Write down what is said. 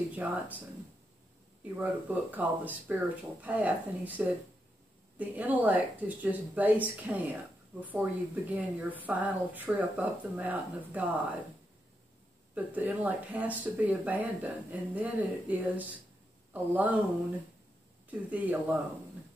Johnson. He wrote a book called The Spiritual Path, and he said, the intellect is just base camp before you begin your final trip up the mountain of God. But the intellect has to be abandoned, and then it is alone to the alone.